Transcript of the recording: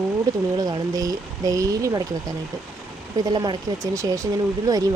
തുണികൾ കാണും ഡെയിലി മടക്കി വെക്കാനായിട്ട്. അപ്പോൾ ഇതെല്ലാം മടക്കി വെച്ചതിന് ശേഷം ഞാൻ ഉഴുന്നും അരിയും.